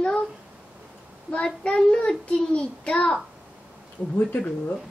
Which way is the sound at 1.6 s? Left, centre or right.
Centre.